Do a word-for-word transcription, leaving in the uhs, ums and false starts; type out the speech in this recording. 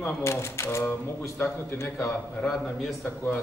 Imamo, mogu istaknuti neka radna mjesta koja